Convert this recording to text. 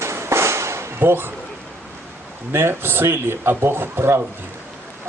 Бог не в силі, а Бог в правді.